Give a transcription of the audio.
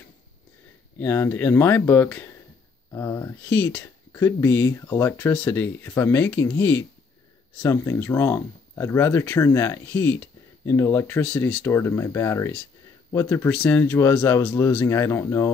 And in my book, heat could be electricity. If I'm making heat, something's wrong. I'd rather turn that heat into electricity stored in my batteries. What the percentage was I was losing, I don't know.